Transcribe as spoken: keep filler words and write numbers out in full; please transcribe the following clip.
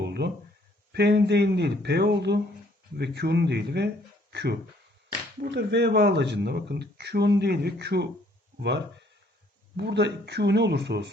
Oldu. P'nin değilinin değili P oldu ve Q'nun değili ve Q. Burada V bağlacında bakın Q'nun değili ve Q var. Burada Q ne olursa olsun.